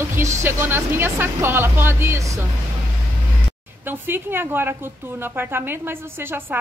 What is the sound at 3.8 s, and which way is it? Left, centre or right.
A woman's voice, right.